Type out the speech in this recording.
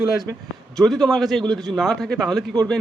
চলে আসবে। যদি তোমার কাছে এগুলো কিছু না থাকে তাহলে কি করবে?